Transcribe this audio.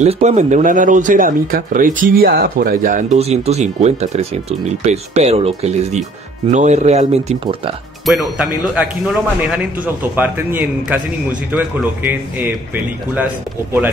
Les pueden vender una Narol cerámica rechiviada por allá en 250, 300 mil pesos, pero lo que les digo, no es realmente importada. Bueno, también aquí no lo manejan en tus autopartes ni en casi ningún sitio que coloquen películas o.